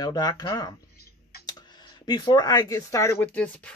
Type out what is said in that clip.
Before I get started with this